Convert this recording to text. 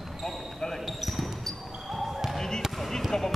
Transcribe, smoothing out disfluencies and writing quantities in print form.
Hop, dalej. I nisko, nisko, bo